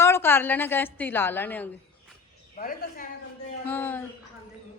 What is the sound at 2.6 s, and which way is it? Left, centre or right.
Speech, left.